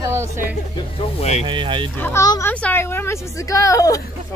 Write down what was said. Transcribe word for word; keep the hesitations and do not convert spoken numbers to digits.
Hello, sir. Go away. Hey, how you doing? Um, I'm sorry, where am I supposed to go?